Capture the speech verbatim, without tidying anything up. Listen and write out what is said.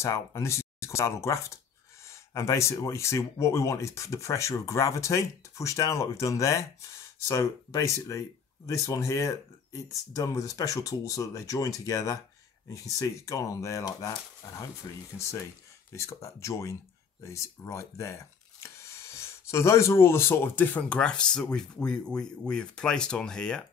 Out, and this is called saddle graft. And basically what you can see, what we want is the pressure of gravity to push down like we've done there. So basically this one here, it's done with a special tool so that they join together, and you can see it's gone on there like that, and hopefully you can see it's got that join that is right there. So those are all the sort of different grafts that we've, we, we, we have placed on here.